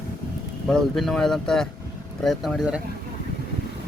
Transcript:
ಭಾಳ ವಿಭಿನ್ನವಾದಂಥ ಪ್ರಯತ್ನ ಮಾಡಿದ್ದಾರೆ.